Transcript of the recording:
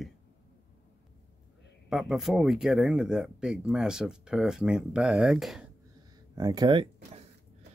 But before we get into that big massive Perth Mint bag, okay,